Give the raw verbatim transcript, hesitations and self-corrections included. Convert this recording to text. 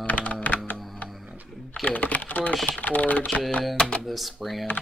Git push origin this branch.